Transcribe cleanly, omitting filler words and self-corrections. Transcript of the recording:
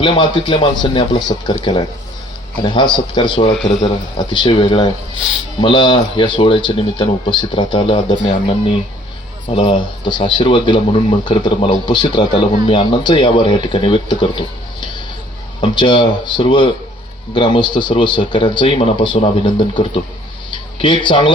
आपल्या मातीतल्या माणसांनी आपला सत्कार केला आहे आणि हा सत्कार सोहळा खरं तर अतिशय वेगळा आहे. मला या सोहळ्याच्या निमित्तानं उपस्थित राहता आलं. आदरणीय अण्णांनी मला तसा आशीर्वाद दिला म्हणून मग खरं तर मला उपस्थित राहता आलं, म्हणून मी अण्णांचाही आभार या ठिकाणी व्यक्त करतो. आमच्या सर्व ग्रामस्थ, सर्व सहकाऱ्यांचंही मनापासून अभिनंदन करतो की एक चांगला.